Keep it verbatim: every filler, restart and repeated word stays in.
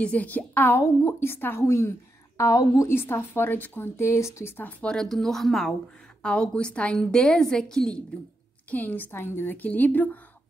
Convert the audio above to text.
Dizer que algo está ruim, algo está fora de contexto, está fora do normal, algo está em desequilíbrio. Quem está em desequilíbrio?